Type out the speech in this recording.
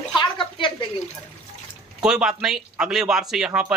उखाड़ कर फेंक देंगे उधर। कोई बात नहीं, अगले बार से यहाँ पर।